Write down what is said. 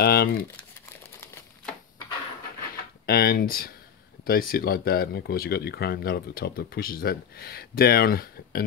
And they sit like that, and of course you've got your chrome nut up the top that pushes that down and